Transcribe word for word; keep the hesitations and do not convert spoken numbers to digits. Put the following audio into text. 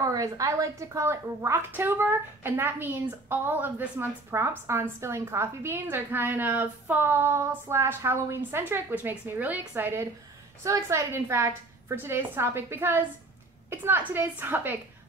Or as I like to call it, Rocktober, and that means all of this month's prompts on Spilling Coffee Beans are kind of fall slash Halloween centric, which makes me really excited. So excited, in fact, for today's topic, because it's not today's topic.